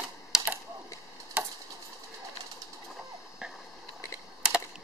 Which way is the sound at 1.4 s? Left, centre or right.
Centre.